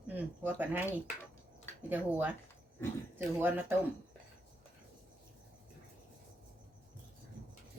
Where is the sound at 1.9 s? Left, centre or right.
Centre.